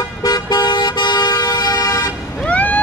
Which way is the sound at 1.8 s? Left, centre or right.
Left.